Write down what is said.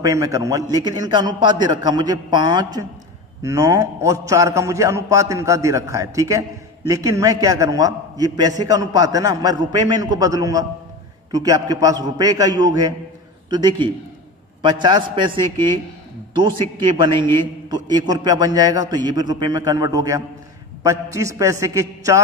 रुपए में करूंगा, लेकिन इनका अनुपात दे रखा मुझे 5, 9 और 4 का मुझे अनुपात इनका दे रखा है, ठीक है। लेकिन मैं क्या करूंगा, ये पैसे का अनुपात है ना, मैं रुपए में इनको बदलूंगा क्योंकि आपके पास रुपए का योग है। तो देखिए 50 पैसे के 2 सिक्के बनेंगे तो 1 रुपया बन जाएगा, तो ये भी रुपए में कन्वर्ट हो गया। 25 पैसे के 4